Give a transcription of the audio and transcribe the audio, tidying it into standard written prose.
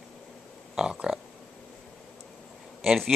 Oh crap. And if you